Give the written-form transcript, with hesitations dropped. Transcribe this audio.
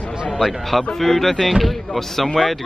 like pub food, I think, or somewhere to